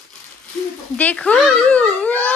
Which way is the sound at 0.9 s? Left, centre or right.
Centre.